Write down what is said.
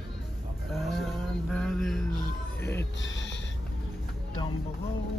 And that is it down below.